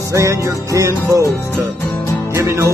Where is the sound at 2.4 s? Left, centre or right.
Right.